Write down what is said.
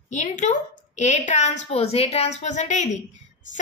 Into A transpose. A transpose అంటే ఇది.